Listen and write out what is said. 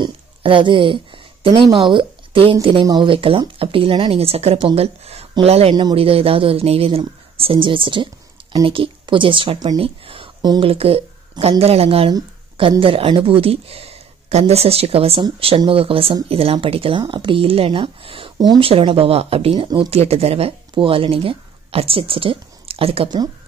அதாவது தினை மாவு, தேன் தினை மாவு வைக்கலாம். அப்படி இல்லைன்னா நீங்கள் சக்கரை பொங்கல், உங்களால் என்ன முடியுதோ ஏதாவது ஒரு நெய்வேதனம் செஞ்சு வச்சுட்டு அன்னைக்கு பூஜையை ஸ்டார்ட் பண்ணி உங்களுக்கு கந்தர் அலங்காரம், கந்தர் அனுபூதி, கந்த சஷ்டி கவசம், சண்முக கவசம் இதெல்லாம் படிக்கலாம். அப்படி இல்லைன்னா ஓம் சரவண பவா அப்படின்னு 108 தடவை பூவால் நீங்கள் அர்ச்சிச்சுட்டு அதுக்கப்புறம்.